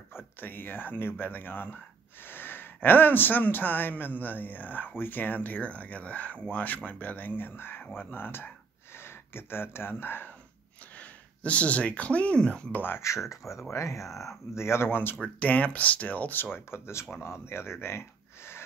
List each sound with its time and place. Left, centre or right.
0.4 s speech: left
11.0 s speech: left
12.7 s speech: left
13.5 s speech: left
15.2 s speech: left